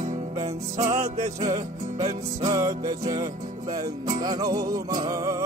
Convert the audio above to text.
Ben sadece, ben sadece benden olmak.